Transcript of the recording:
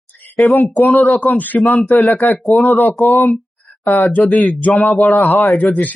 এবং কোন রকম সীমান্ত এলাকায় কোন রকম যদি জমা পড়া হয়, যদি।